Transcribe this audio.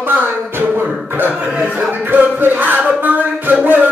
Mind to work. And because they had a mind to work,